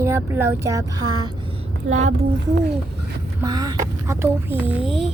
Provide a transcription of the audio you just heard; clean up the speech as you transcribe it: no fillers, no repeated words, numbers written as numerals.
นะครับเราจะพา ลาบูบู มาประตูผี